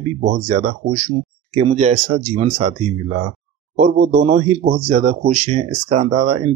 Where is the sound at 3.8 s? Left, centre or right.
Right.